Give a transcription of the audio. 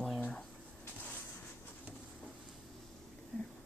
Layer.